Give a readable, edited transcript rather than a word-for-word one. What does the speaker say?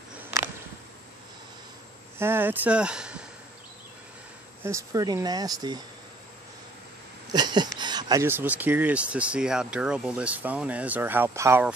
Yeah, it's pretty nasty. I just was curious to see how durable this phone is, or how powerful.